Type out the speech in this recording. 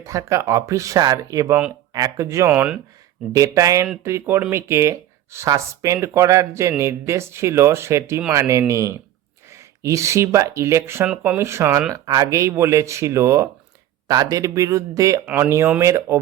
থাকা অফিসার এবং একজন ডেটা এন্ট্রি কর্মীকে সাসপেন্ড করার যে নির্দেশ ছিল সেটি মানেনি। ইসি বা ইলেকশন কমিশন আগেই বলেছিল তাদের বিরুদ্ধে অনিয়মের।